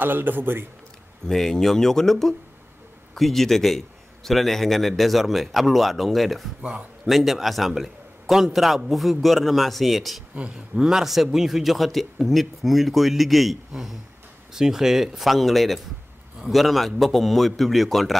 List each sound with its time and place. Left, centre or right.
0.0 s a man's voice: right
1.2 s a man's voice: centre
10.5 s a man's voice: centre